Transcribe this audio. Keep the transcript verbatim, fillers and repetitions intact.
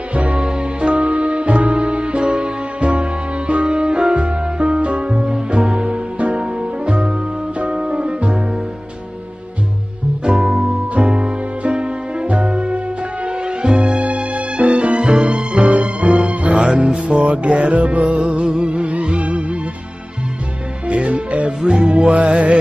Unforgettable in every way.